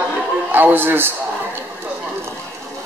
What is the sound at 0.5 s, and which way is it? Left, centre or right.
Speech, right.